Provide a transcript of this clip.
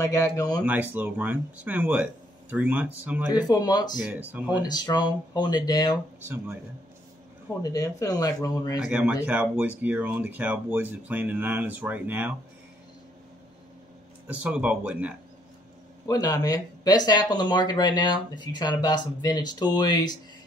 I got going. Nice little run. It's been what, 3 months? Something like that? 3 or 4 months. Yeah, something like holding it strong, holding it down. Something like that. Holding it down. Feeling like Roman Reigns. I got my Cowboys gear on. The Cowboys are playing the Niners right now. Let's talk about Whatnot. Whatnot, man. Best app on the market right now. If you're trying to buy some vintage toys,